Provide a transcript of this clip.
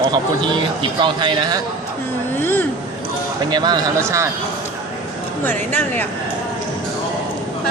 ขอบคุณที่หยิบกล้องให้นะฮะ เป็นไงบ้างครับรสชาติ เหมือนไอ้นั่นเลยอะ